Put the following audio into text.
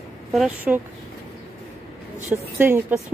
Порошок. Сейчас ценник посмотрим.